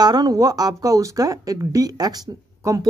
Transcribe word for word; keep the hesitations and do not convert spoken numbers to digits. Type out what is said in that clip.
कारण वह आपका उसका एक डी एक्स।